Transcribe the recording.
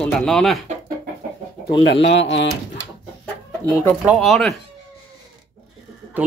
Tus nram no na, tus nram no mus rau 42 na. Tus